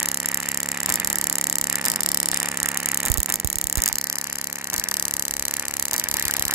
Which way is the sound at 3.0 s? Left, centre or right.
Centre.